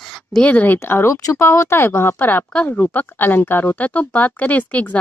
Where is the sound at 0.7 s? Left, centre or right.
Left.